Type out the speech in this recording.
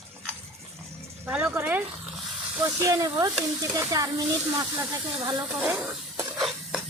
ভালো করে কষিয়ে নেব 3 থেকে 4 মিনিট মশলাটাকে ভালো করে।